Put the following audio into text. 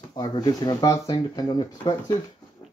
Either a good thing or a bad thing, depending on your perspective.